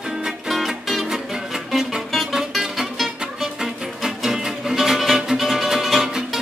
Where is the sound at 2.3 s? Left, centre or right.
Centre.